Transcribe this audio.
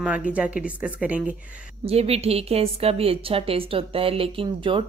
आगे जाके डिस्कस करेंगे। ये भी ठीक है, इसका भी अच्छा टेस्ट होता है, लेकिन जो